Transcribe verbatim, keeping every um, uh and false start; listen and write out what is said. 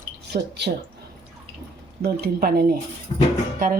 स्वच्छ दोन तीन पाण्याने, कारण.